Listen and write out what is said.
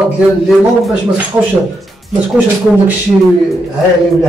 ديال les normes باش ما تكونش عندكم داكشي عالي ولا.